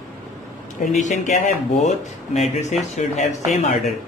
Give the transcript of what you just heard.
Condition क्या है? Both matrices should have same order.